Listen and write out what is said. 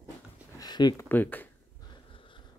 Szyk, pyk.